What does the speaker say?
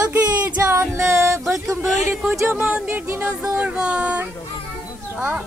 Çok heyecanlı. Bakın böyle kocaman bir dinozor var. Aa.